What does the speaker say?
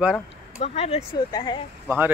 वहाँ रश होता है। वहाँ।